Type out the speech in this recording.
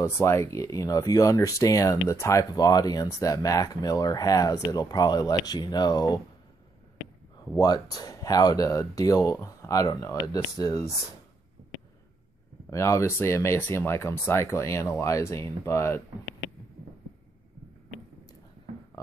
It's like, you know, if you understand the type of audience that Mac Miller has, it'll probably let you know how to deal. I don't know. It just is. I mean, obviously it may seem like I'm psychoanalyzing, but